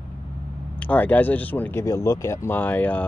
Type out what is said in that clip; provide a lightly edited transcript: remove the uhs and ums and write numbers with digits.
All right, guys, I just wanted to give you a look at my